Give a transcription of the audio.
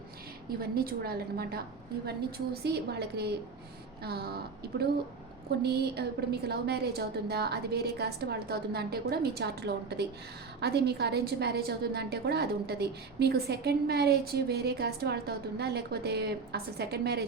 ఇవన్నీ చూడాలన్నమాట. ఇవన్నీ చూసి వాళ్ళకి ఇప్పుడు మీకు లవ్ మ్యారేజ్ అవుతుందా, అది వేరే కాస్ట్ వాళ్ళతో అవుతుందా అంటే కూడా మీ చార్ట్లో ఉంటుంది. అదే మీకు అరేంజ్ మ్యారేజ్ అవుతుందా అంటే కూడా అది ఉంటుంది. మీకు సెకండ్ మ్యారేజ్ వేరే కాస్ట్ వాళ్ళతో అవుతుందా, లేకపోతే అసలు సెకండ్ మ్యారేజ్.